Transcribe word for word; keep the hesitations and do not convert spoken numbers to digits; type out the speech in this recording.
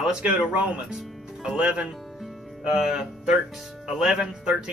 Let's go to Romans eleven, uh, thirteen, eleven, thirteen.